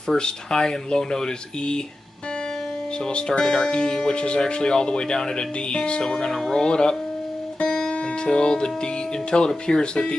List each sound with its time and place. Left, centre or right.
0.1 s speech: centre
3.1 s speech: left
7.6 s music: centre
9.3 s speech: left